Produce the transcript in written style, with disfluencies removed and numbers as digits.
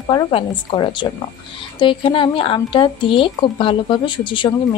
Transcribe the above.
পারো ব্যালেন্স করার জন্য। তো এখানে আমি আমটা দিয়ে খুব ভালোভাবে সুজির সঙ্গে।